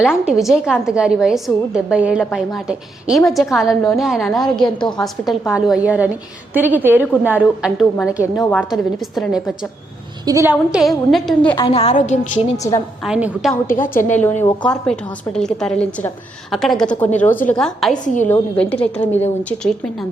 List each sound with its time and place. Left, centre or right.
0.0 s a woman's voice: centre
10.2 s a woman's voice: centre
11.5 s a woman's voice: left
12.7 s a woman's voice: centre
13.1 s a woman's voice: centre
13.7 s a woman's voice: centre
18.0 s a woman's voice: left
18.3 s a woman's voice: centre